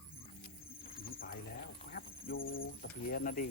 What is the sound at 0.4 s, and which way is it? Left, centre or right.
Pigeon, centre.